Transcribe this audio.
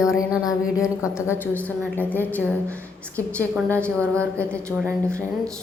ఎవరైనా నా వీడియోని కొత్తగా చూస్తున్నట్లయితే స్కిప్ చేయకుండా చివరి వరకు అయితే చూడండి ఫ్రెండ్స్.